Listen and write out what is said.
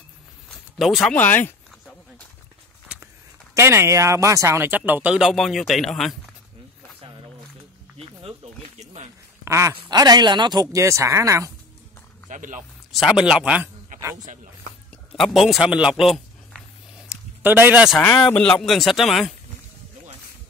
Đủ sống rồi. Cái này ba sào này chắc đầu tư đâu bao nhiêu tiền đâu hả? Ừ, ba sào này đâu giếng nước đồ nghiêm chỉnh mà. À, ở đây là nó thuộc về xã nào? Xã Bình Lộc. Xã Bình Lộc hả? Ấp 4 xã Bình Lộc. Ấp 4 xã Bình Lộc luôn. Từ đây ra xã Bình Lộc gần xịt đó mà. Đúng rồi.